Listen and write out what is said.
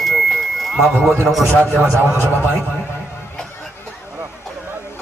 માં ભગવતીનો પ્રસાદ લેવા જવાનો છે બાપા.